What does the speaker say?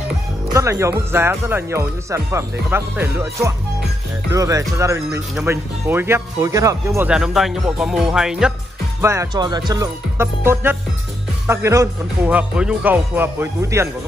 Rất là nhiều mức giá, rất là nhiều những sản phẩm để các bác có thể lựa chọn để đưa về cho gia đình mình, nhà mình phối ghép, phối kết hợp những bộ dàn âm thanh, những bộ combo hay nhất và cho ra chất lượng tốt nhất, đặc biệt hơn còn phù hợp với nhu cầu, phù hợp với túi tiền của các.